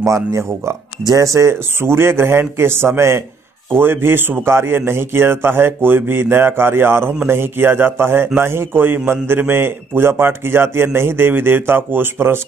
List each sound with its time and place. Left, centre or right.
0.0 s a man's voice: right